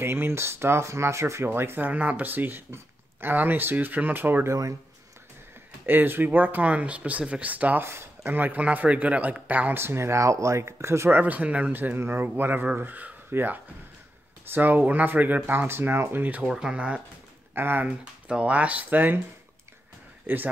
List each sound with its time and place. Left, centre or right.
0.0 s speech: right
4.5 s speech: right
5.9 s speech: right
7.8 s speech: right
11.1 s speech: right
16.4 s speech: centre
17.6 s speech: right
17.8 s speech: centre
20.3 s speech: right